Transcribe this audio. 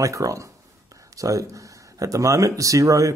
Micron. So at the moment, 0.